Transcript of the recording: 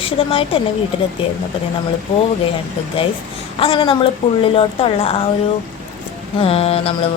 സുരക്ഷിതമായിട്ട് തന്നെ വീട്ടിലെത്തിയായിരുന്നു. അപ്പോൾ നമ്മൾ പോവുകയാണ് കേട്ടോ ഗൈസ്. അങ്ങനെ നമ്മൾ പുള്ളിലോട്ടുള്ള ആ ഒരു നമ്മൾ.